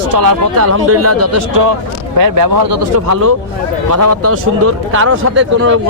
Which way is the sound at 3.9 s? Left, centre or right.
Right.